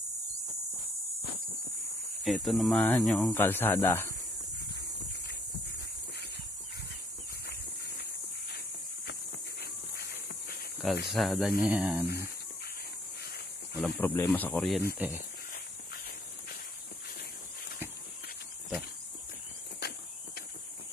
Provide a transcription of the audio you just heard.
Ito naman yung kalsada. Kalsada niya yan. Walang problema sa kuryente. Ito.